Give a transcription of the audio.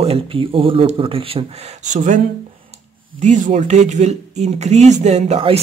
overload protection. So when these voltage will increase, then the IC